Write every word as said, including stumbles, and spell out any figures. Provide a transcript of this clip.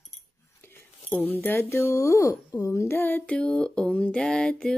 Om Dadu, Om Dadu, Om Dadu.